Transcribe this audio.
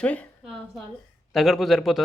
చాలు. తగ్గడుపు సరిపోతుందా?